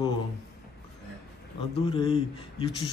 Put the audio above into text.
Adorei. E o tijolo.